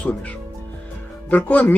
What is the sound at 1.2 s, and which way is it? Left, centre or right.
Speech, left.